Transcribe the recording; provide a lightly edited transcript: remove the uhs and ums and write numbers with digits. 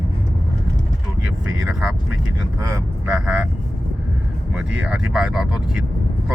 จูนเก็บฟรีนะครับ ไม่คิดเงินเพิ่มนะฮะ เหมือนที่อธิบายตอนต้นคลิป